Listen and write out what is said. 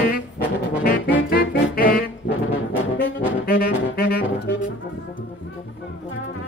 (no speech)